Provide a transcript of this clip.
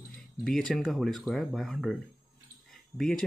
BHN का whole square by 100। BHN।